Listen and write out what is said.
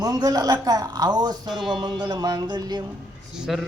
मंगलाला काय? आहो सर्व मंगल मांगल्यम.